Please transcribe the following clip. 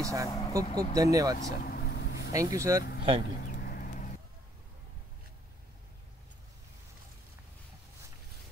કિસાન. ખૂબ ખૂબ ધન્યવાદ sir. Thank you sir. Thank you.